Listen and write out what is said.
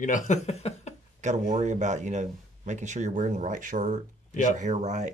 You know? Got to worry about, making sure you're wearing the right shirt, is your hair right.